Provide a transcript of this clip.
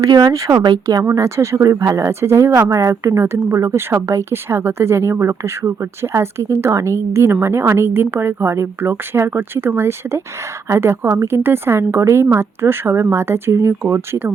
Everyone, সবাই কেমন আছো? আশা করি ভালো আছো। যাই হোক, আমার আর একটা নতুন ব্লগে সবাইকে স্বাগত জানিয়ে ব্লগটা শুরু করছি। আজকে কিন্তু অনেক দিন, মানে অনেক দিন পরে ঘরে ব্লগ শেয়ার করছি তোমাদের সাথে। আর দেখো, আমি কিন্তু স্নান করেই মাত্র সবে মাথা চিরুনি করছি।